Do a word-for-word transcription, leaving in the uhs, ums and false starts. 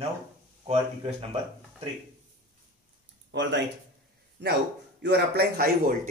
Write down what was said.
Now call equation number three. All right. Now you are applying high voltage.